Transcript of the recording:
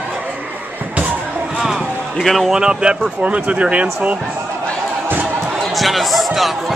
You gonna one-up that performance with your hands full? Jenna's stuck.